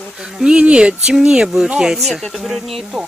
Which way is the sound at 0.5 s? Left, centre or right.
Right.